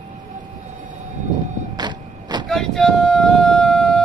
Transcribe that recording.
गाड़ी।